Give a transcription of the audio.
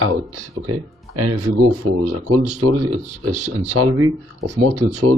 Out, okay. And if you go for the cold storage, it's enthalpy of molten salt.